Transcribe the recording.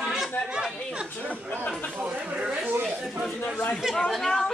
Using that right hand, too. Using that right hand.